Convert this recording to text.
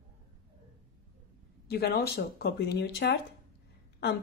You can also copy the new chart and